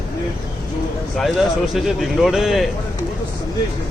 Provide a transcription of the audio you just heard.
कायदा सुव्यवस्थेचे धिंडोडे.